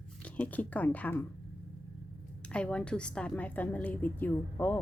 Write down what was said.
ให้คิดก่อนทำ I want to start my family with you. โอ้